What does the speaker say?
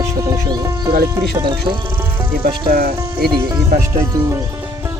শতাংশ, টোটালি 30 শতাংশ। এই পাশটা এইদিকে, এই পাশটা একটু।